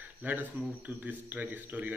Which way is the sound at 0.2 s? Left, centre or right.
Right.